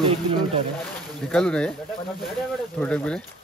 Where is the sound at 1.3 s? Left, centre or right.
Centre.